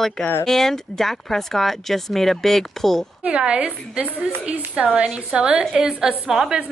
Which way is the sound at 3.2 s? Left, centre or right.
Right.